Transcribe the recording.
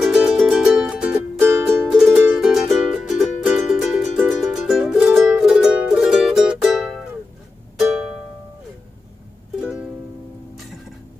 (no speech)